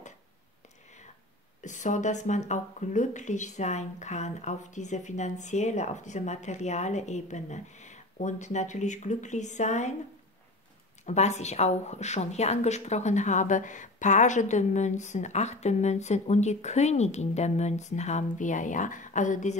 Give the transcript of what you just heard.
So dass man auch glücklich sein kann auf diese finanzielle, auf diese materielle Ebene. Und natürlich glücklich sein, was ich auch schon hier angesprochen habe, Page der Münzen, Acht der Münzen und die Königin der Münzen haben wir, ja. Also diese